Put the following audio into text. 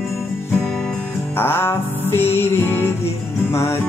I feel it in my